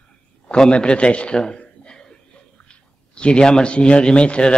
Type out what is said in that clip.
come pretesto. Chiediamo al Signore di mettere da